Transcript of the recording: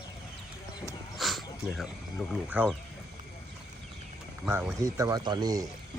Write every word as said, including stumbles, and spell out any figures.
นี่ครับ ลูกๆเข้า มาวันที่แต่ว่าตอนนี้